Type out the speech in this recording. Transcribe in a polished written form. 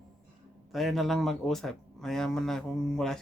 Tayo na lang mag-usap. Mayaman na kung wala.